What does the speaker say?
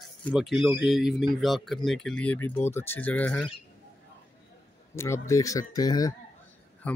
वकीलों के evening walk करने के लिए भी बहुत अच्छी जगह है। आप देख सकते हैं। हम।